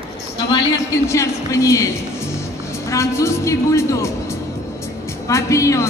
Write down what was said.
Кавалер Кинчар Спаниель, французский бульдог, Папийон.